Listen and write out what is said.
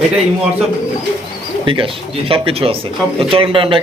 এটা imo, WhatsApp, বিকাশ সবকিছু আছে। তো চলেন ভাই, আমরা।